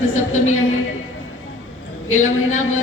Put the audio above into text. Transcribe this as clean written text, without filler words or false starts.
सप्तमी आहे. गेला महिनाभर.